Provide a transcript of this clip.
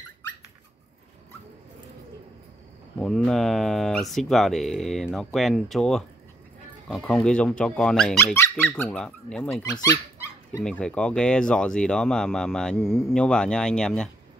Muốn xích vào để nó quen chỗ. Còn không cái giống chó con này nghịch kinh khủng lắm. Nếu mình không xích thì mình phải có cái giỏ gì đó mà nhô vào nha anh em nha.